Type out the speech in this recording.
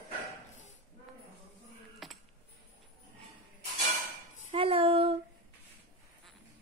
Hello.